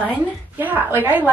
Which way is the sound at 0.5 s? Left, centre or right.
Right.